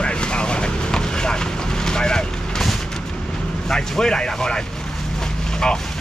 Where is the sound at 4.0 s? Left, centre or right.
Centre.